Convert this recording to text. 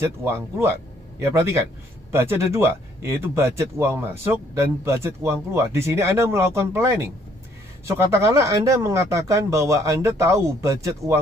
Uang keluar. Ya, perhatikan, budget ada dua, yaitu budget uang masuk dan budget uang keluar. Di sini Anda melakukan planning. So, katakanlah Anda mengatakan bahwa Anda tahu budget uang